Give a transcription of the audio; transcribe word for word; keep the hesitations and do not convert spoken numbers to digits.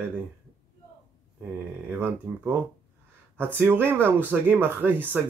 הבנתי מפה. הציורים והמושגים אחרי היסגרות.